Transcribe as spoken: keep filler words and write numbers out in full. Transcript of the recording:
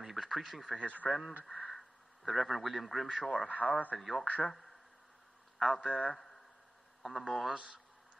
He was preaching for his friend, the Reverend William Grimshaw of Haworth in Yorkshire, out there on the moors.